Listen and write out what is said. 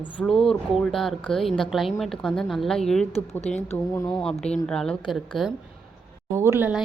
அவ்வளோ ஒரு கோல்டாக இருக்குது. இந்த கிளைமேட்டுக்கு வந்து நல்லா இழுத்து போத்தின்னு தூங்கணும் அப்படின்ற அளவுக்கு இருக்குது. ஊர்லலாம்.